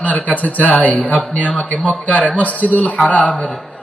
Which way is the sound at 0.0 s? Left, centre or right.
Left.